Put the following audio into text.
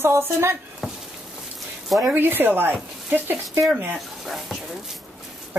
Sauce in it. Whatever you feel like. Just experiment. Brown sugar.